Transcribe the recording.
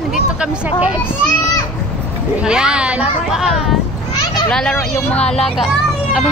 Dito kami sa KFC. Ayan. Laruan. Naglalaro yung mga alaga. Ano?